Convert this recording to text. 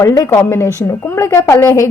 ಒಳ್ಳೆ ಕಾಂಬಿನೇಷನ್. ಕುಂಬಳಕಾಯಿ ಪಲ್ಯ ಹೇಗೆ.